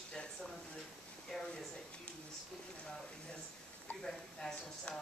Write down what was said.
At some of the areas that you were speaking about, because we recognize ourselves.